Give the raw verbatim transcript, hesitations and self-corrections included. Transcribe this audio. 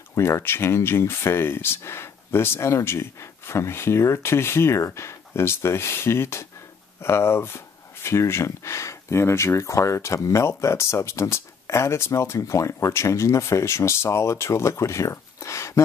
We are changing phase. This energy from here to here is the heat of fusion, the energy required to melt that substance at its melting point. We're changing the phase from a solid to a liquid here. Now,